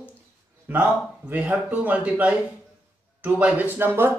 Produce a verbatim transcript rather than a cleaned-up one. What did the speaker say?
Now we have to multiply two by which number?